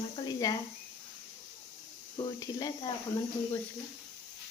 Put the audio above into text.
কলিজা শুই উঠিলে, তাই অকণমান শুই গৈছিলে।